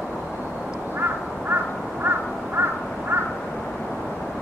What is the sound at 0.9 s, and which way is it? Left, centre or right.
Crow, right.